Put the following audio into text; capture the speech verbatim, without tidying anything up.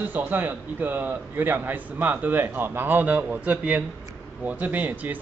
手上有一个有两台 Smart，对不对？哈，然后呢，我这边我这边也接。